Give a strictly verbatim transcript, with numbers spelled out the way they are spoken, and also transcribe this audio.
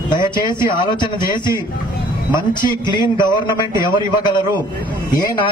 దయచేసి ఆలోచన చేసి మంచి క్లీన్ గవర్నమెంట్ ఎవరు ఇవ్వగలరు, ఏ.